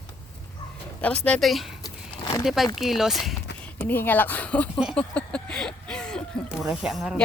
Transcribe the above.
Tapos dito 25 kilos. Hinihingal ako. Pura siya nga.